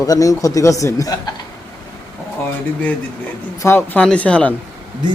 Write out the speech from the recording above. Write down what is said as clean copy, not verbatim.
ওখানে ক্ষতি করছেন। ও এটি বেদিন বেদিন। ফানিসে হালান।